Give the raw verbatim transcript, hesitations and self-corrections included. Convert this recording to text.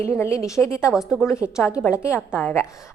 ಮೇಲಿನಲ್ಲಿ ನಿಷೇಧಿತ ವಸ್ತುಗಳು ಹೆಚ್ಚಾಗಿ ಬಳಕೆಯಾಗ್ತಾ ಇವೆ.